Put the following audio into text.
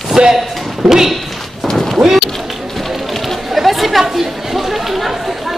7, 8. Oui. Eh ben c'est parti. Donc le final, c'est.